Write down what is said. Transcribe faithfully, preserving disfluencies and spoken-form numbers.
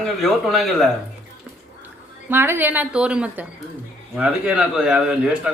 ಯಾವತ್ತು ಉಣಂಗಿಲ್ಲ. ಮಾಡಿದ್ರೆ ಏನಾಯ್ತು ತೋರಿ ಮತ್ತೆ. ಅದಕ್ಕೆ ಏನಾಗ್ತದೆ, ಯಾವ ಒಂದು ವೇಸ್ಟ್.